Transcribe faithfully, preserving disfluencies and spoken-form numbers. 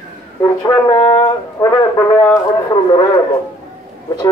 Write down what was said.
Eri chibona olwembo lwa omufulume lwemo.